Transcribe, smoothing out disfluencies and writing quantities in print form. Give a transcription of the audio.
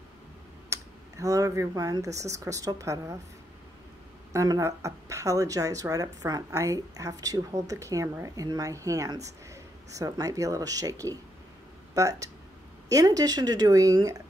Hello everyone, this is Crystal Puthoff. I'm going to apologize right up front. I have to hold the camera in my hands, so it might be a little shaky. But in addition to doing